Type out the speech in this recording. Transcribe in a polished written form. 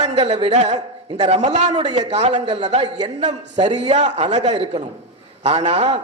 காலங்களை விட இந்த ரமலானுடைய காலங்கள்ல தான் எண்ணம் சரியா அழகா இருக்கணும். ஆனா